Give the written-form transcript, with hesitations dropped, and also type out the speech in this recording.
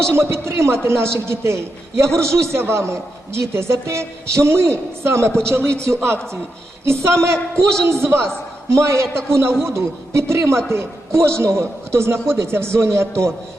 Можемо підтримати наших дітей. Я горжуся вами, діти, за те, що ми саме почали цю акцію. І саме кожен з вас має таку нагоду підтримати кожного, хто знаходиться в зоні АТО.